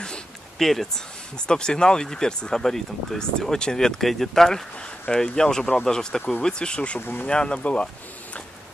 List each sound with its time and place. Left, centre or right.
0.0 s a sound: centre
0.7 s speech: centre
7.0 s speech: left
7.2 s speech: centre